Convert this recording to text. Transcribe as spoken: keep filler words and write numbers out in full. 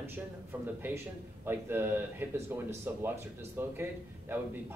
From the patient, like the hip is going to sublux or dislocate, that would be.